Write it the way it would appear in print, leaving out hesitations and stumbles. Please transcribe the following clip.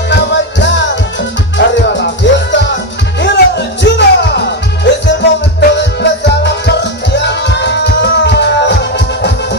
A bailar, arriba la fiesta y la ranchera. Es el momento de empezar a parrandear.